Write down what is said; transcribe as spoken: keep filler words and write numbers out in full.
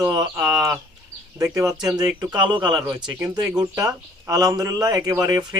তো দেখতে পাচ্ছেন যে একটু কালো কালার রয়েছে, কিন্তু এই গুড়টা আলহামদুলিল্লাহ একেবারে।